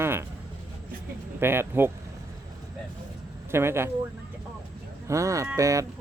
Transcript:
586ใช่ไหมจ๊ะ โอ้ยมันจะออก 58